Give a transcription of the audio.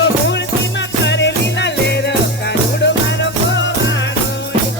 મૂર્તિમાં કરે લીલા લેર, કાનુડો મારો ખોવાણો.